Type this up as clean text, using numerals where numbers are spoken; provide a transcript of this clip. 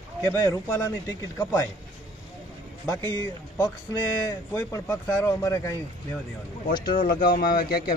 કે ભાઈ રૂપાલાની ટિકિટ કપાય. બાકી પક્ષને કોઈ પણ પક્ષ સારો અમારે કાંઈ લેવા દેવાનું. પોસ્ટરો લગાવવામાં આવ્યા, ક્યાં ક્યાં?